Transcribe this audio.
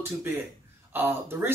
Too big. The reason